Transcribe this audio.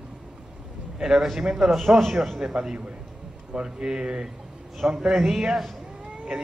El agradecimiento a los socios de Palihue, porque son 3 días que